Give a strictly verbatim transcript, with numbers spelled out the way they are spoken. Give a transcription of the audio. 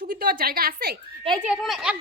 শুকিয়ে দেওয়ার জায়গা আছে? এই যে এখন এক।